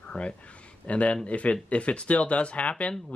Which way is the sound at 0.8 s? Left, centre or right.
Left.